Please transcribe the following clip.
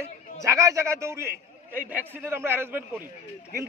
জায়গায় জায়গায় দৌড়িয়ে এই ভ্যাকসিনের আমরা অ্যারেঞ্জমেন্ট করি, কিন্তু।